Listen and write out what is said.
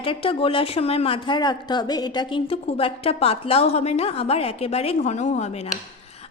ব্যাটারটা গোলার সময় মাথায় রাখতে হবে, এটা কিন্তু খুব একটা পাতলাও হবে না, আবার একেবারে ঘনও হবে না।